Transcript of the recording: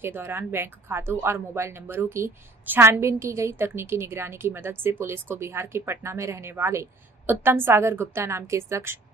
के दौरान बैंक खातों और मोबाइल नंबरों की छानबीन की गई। तकनीकी निगरानी की मदद से पुलिस को बिहार के पटना में रहने वाले उत्तम सागर गुप्ता नाम के शख्स।